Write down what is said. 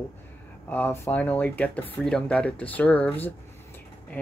finally get the freedom that it deserves.